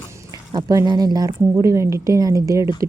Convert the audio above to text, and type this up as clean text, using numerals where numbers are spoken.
അപ്പോൾ ഞാൻ എല്ലാവർക്കും കൂടി വേണ്ടിയിട്ട് ഞാൻ ഇതേ എടുത്തിട്ട്.